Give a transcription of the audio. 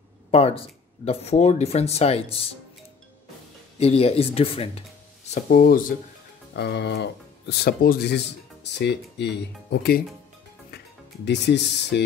Parts, the four different sides area is different. Suppose this is say A, okay, this is say